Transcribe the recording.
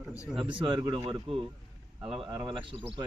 తబిసివారిగూడెం వరకు 60 లక్షల రూపాయలు.